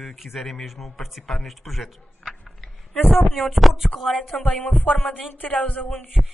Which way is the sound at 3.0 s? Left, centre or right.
Left.